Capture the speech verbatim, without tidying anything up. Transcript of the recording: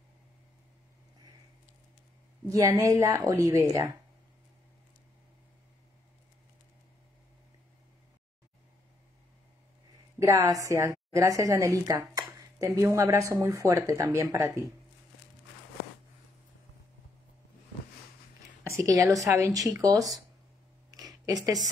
Gianela Olivera. Gracias, gracias, Gianelita. Te envío un abrazo muy fuerte también para ti. Así que ya lo saben, chicos, este